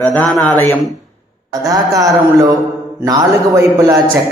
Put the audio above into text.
ప్రధానాలయం రథాకారంలో నాలుగు వైపులా.